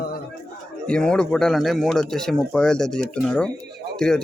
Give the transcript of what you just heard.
ఈ మూడు ఫోటోలు అండి. మూడు వచ్చేసి 30,000 అయితే చెప్తున్నారు. 3.